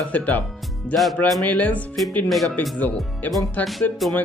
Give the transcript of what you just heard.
Setup, যার primary lens 15 megapixel এবং থাকছে 2।